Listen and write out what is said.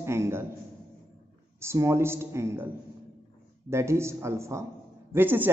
Angle, smallest angle, that is alpha, which is